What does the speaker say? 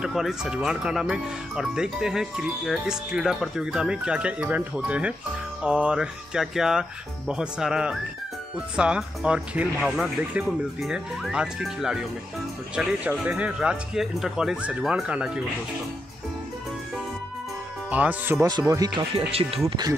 College Sajwan Kanda में और देखते हैं इस क्रीड़ा प्रतियोगिता में क्या क्या इवेंट होते हैं और क्या क्या बहुत सारा उत्साह और खेल भावना देखने को मिलती है आज के खिलाड़ियों में। तो चलिए चलते हैं राजकीय इंटर कॉलेज सजवाण कांडा की ओर। दोस्तों आज सुबह सुबह ही काफ़ी अच्छी धूप खिल।